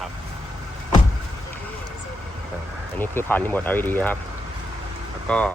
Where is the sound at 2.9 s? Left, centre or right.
Centre.